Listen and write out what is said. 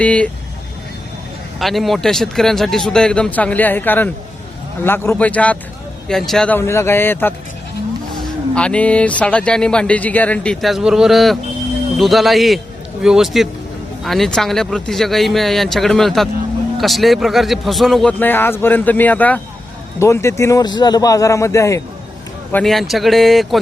आणि मोठ्या शेतकऱ्यांसाठी सुद्धा एकदम चांगली आहे, कारण लाख रुपयाच्या आत यांच्या दावणीला गाया येतात आणि सडाची आणि भांड्याची गॅरंटी, त्याचबरोबर दुधालाही व्यवस्थित आणि चांगल्या प्रतीच्या गायी यांच्याकडे मिळतात. कसल्याही प्रकारची फसवणूक होत नाही. आजपर्यंत मी आता 2 ते 3 वर्ष झालं बाजारामध्ये आहे, पण यांच्याकडे.